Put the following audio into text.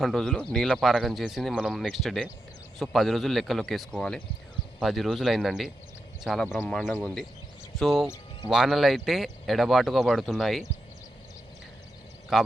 రోజులు నీళ్ళ పారకం చేసింది మనం next day. So 10 రోజులు లెక్కలోకి వేసుకోవాలి. 10 రోజులు అయిందండి, చాలా బ్రహ్మాండంగా ఉంది. సో వానలు అయితే ఎడబాటుగా పడుతున్నాయి.